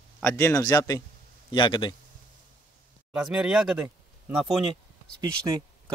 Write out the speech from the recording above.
Отдельно взятой ягодой. Размер ягоды на фоне спичной.